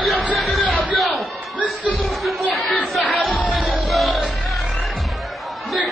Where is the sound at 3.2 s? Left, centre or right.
Centre.